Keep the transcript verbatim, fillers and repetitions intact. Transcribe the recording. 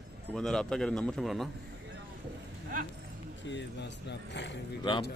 कोई बंदा राबता करे, नंबर शंबर ना। ये बस। राब।